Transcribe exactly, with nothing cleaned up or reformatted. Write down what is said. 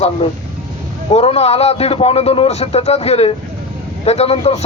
चाललं. कोरोना आला, दीड पावणे दोन वर्ष त्याच्यात गेले. त्याच्यानंतर.